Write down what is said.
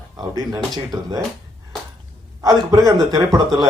அப்படின்னு நினச்சிக்கிட்டு இருந்தேன். அதுக்கு பிறகு அந்த திரைப்படத்தில்.